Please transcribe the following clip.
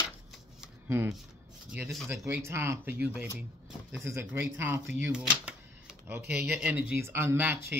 Yeah, this is a great time for you, baby. This is a great time for you. Okay, your energy is unmatched.